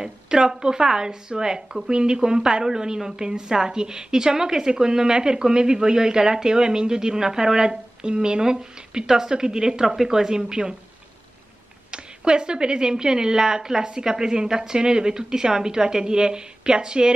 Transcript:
troppo falso, ecco, quindi con paroloni non pensati. Diciamo che secondo me, per come vivo io il galateo, è meglio dire una parola in meno piuttosto che dire troppe cose in più. Questo per esempio nella classica presentazione dove tutti siamo abituati a dire piacere.